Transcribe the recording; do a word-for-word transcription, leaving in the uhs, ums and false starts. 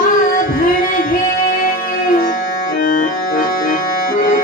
भणघे.